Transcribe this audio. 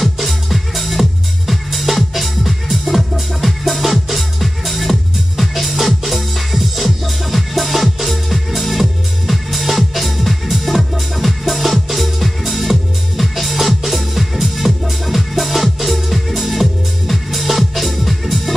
(no speech)